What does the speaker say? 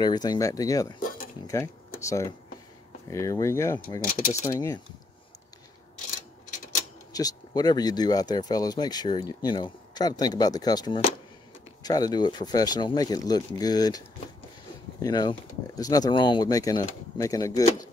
Everything back together. Okay, so here we go. We're gonna put this thing in. Just whatever you do out there, fellas, make sure you know, try to think about the customer. Try to do it professional. Make it look good. You know, there's nothing wrong with making a good